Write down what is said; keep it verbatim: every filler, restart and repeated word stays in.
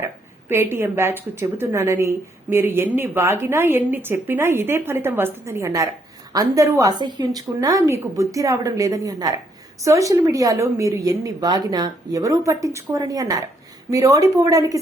Paytm batch కు చెబుతున్నానని, మీరు ఎన్ని వాగినా ఎన్ని చెప్పినా ఇదే ఫలితం వస్తుందని అన్నారు. అందరూ అసహ్యించుకున్నా మీకు బుద్ధి రావడం లేదని అన్నారు. సోషల్ మీడియాలో మీరు ఎన్ని వాగినా ఎవరూ పట్టించుకోరని అన్నారు. మీరు ఓడిపోవడానికి.